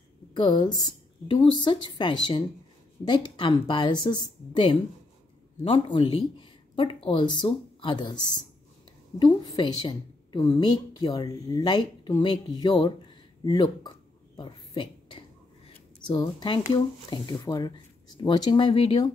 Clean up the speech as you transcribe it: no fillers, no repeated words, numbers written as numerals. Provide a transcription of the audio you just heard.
Girls do such fashion that embarrasses them not only but also others. Do fashion to make your life, to make your look perfect. So thank you for watching my video.